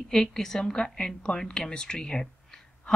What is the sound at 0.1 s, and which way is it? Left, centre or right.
Speech, centre.